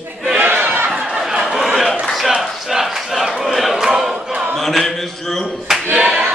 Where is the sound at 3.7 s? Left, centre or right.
Centre.